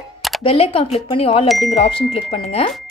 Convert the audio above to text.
Bell icon click பண்ணி all அப்படிங்கிற option click பண்ணுங்கள்.